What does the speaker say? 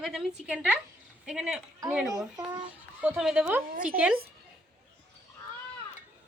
এবার আমি চিকেনটা এখানে নিয়ে নেবো। প্রথমে দেবো চিকেন।